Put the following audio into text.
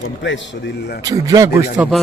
Complesso C'è già questa.